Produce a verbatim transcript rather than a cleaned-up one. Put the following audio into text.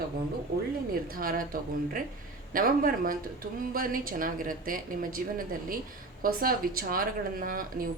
ತಗೊಂಡು ಒಳ್ಳೆ ನಿರ್ಧಾರ ತಗೊಂಡ್ರೆ ನವೆಂಬರ್ ಮಂತ್ ತುಂಬಾ ಚೆನ್ನಾಗಿರುತ್ತೆ. ನಿಮ್ಮ ಜೀವನದಲ್ಲಿ ಹೊಸ ವಿಚಾರಗಳನ್ನು ನೀವು.